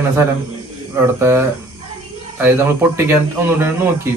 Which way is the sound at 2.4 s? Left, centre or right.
Centre.